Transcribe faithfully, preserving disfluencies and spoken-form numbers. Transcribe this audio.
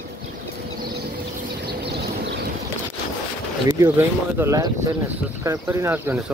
Video ગમ્યો હોય તો લાઈક, શેર ને સબસ્ક્રાઈબ કરી નાખજો અને.